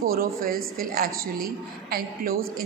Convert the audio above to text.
Sporophylls will actually enclose